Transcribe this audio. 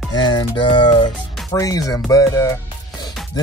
And it's freezing, but.